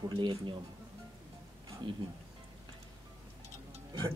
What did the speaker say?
Pour liggéey ak ñoom.